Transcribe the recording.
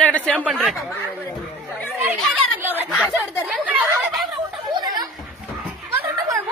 Same பண்றேன்.